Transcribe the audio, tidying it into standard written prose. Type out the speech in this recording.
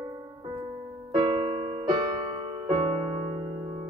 (no speech)